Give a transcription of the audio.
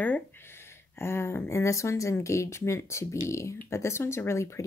And this one's Engagement to Be, but this one's a really pretty